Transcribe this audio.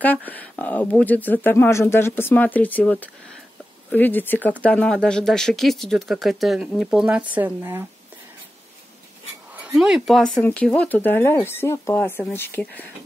Будет заторможен. Даже посмотрите, вот видите, как-то она даже дальше кисть идет какая-то неполноценная. Ну и пасынки. Вот удаляю все пасыночки.